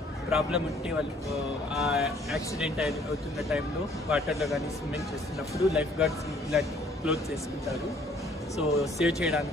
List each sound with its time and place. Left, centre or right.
0.3 s speech: centre
8.5 s speech: centre